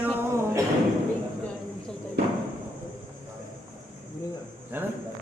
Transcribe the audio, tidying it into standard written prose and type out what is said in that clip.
నాన్న?